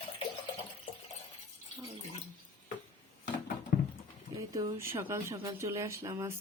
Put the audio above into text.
এই তো সকাল সকাল চলে আসলাম।